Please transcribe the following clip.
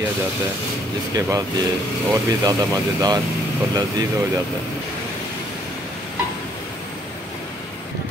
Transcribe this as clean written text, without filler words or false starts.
किया जाता है, जिसके बाद ये और भी ज़्यादा मज़ेदार और लजीज हो जाता है।